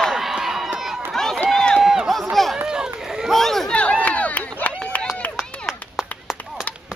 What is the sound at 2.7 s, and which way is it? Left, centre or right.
Run, centre.